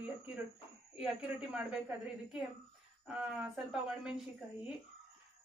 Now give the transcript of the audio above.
ಈ ಅಕ್ಕಿ ರೊಟ್ಟಿ ಮಾಡಬೇಕಾದ್ರೆ ಇದಕ್ಕೆ ಸ್ವಲ್ಪ ಒಣಮೆಣ್ಸಿಕಾಯಿ.